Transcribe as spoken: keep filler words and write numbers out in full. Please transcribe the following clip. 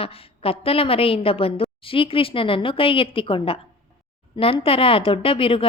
ಕತ್ತಲ ಮರೆಯಿಂದ ಬಂದು ಶ್ರೀಕೃಷ್ಣನನ್ನು ಕೈಗೆತ್ತಿಕೊಂಡ. ನಂತರ ದೊಡ್ಡ ಬಿರುಗಾಳಿ.